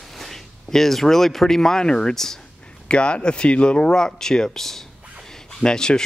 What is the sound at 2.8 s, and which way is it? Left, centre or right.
Speech, left.